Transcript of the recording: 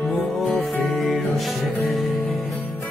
莫非如谁？